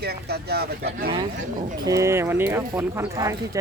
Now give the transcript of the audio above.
นะโอเค วันนี้ก็คนค่อนข้างที่จะ